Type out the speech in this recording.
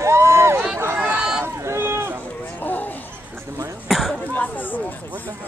Is the